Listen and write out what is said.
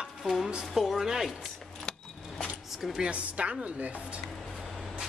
Platforms 4 and 8. It's going to be a Stannah lift.